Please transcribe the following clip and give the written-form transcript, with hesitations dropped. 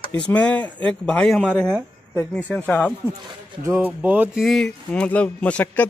इसमें एक भाई हमारे हैं टेक्नीशियन साहब, जो बहुत ही मतलब मशक्क़त।